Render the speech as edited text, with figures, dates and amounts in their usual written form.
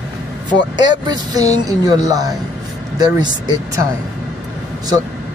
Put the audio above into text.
For everything in your life, there is a time. So